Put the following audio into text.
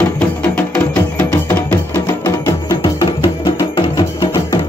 (no speech)